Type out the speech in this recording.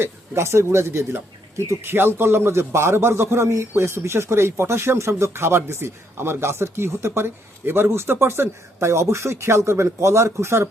গাছের গোড়ায় দিয়ে দিলাম, কিন্তু খেয়াল করলাম না যে বারবার যখন আমি বিশেষ করে এই পটাশিয়াম সমৃদ্ধ খাবার দিছি আমার গাছের কি হতে পারে। এবার বুঝতে পারছেন? তাই অবশ্যই খেয়াল করবেন কলার খোসার।